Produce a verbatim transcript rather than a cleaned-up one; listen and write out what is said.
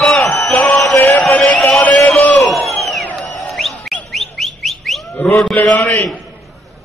తర్వాత ఏ పని కాలేదు. రోడ్లు గాని.